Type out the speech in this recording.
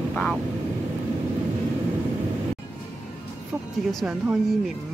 包。福字嘅上湯伊麵。